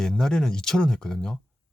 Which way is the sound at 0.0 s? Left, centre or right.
Centre.